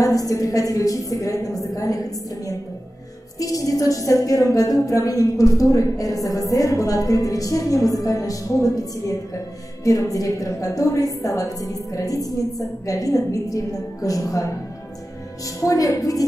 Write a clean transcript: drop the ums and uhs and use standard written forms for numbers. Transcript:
Радостью приходили учиться играть на музыкальных инструментах. В 1961 году Управлением культуры РСФСР была открыта вечерняя музыкальная школа «Пятилетка», первым директором которой стала активистка-родительница Галина Дмитриевна Кожухарь. В школе выделили